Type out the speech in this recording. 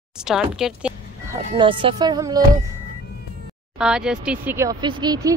Start करते हैं अपना सफ़र हम लोग। आज STC के ऑफिस गई थी।